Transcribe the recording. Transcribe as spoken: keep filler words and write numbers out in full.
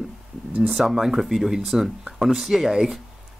Den samme Minecraft video hele tiden. Og nu siger jeg ikke,